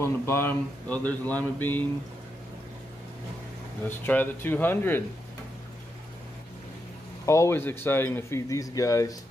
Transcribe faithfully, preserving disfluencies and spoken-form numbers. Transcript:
On the bottom, oh, there's a lima bean. Let's try the two hundred. Always exciting to feed these guys.